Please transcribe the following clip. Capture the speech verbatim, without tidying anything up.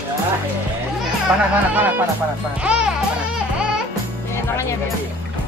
Panas, panas, panas, panas, panas, panas. Panas. Ini tangannya biar.